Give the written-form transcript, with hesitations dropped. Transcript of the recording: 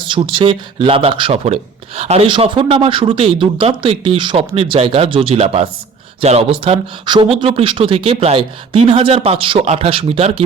ছুটছে লাদাখ সফরে। আর এই সফরনামার শুরুতেই দুর্দান্ত একটি স্বপ্নের জায়গা জোজিলা পাস, যার অবস্থান সমুদ্রপৃষ্ঠ থেকে প্রায় 3528 মিটার।